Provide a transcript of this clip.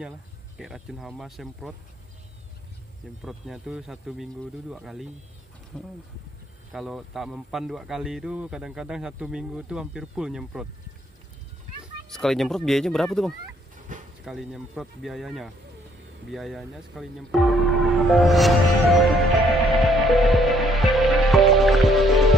Lah, kayak racun hama semprot. Nyemprotnya tuh satu minggu tuh 2 kali. Kalau tak mempan 2 kali itu kadang-kadang satu minggu tuh hampir full nyemprot. Sekali nyemprot biayanya berapa tuh, Bang? Sekali nyemprot biayanya sekali nyemprot.